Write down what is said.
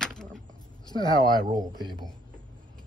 That's not how I roll, people.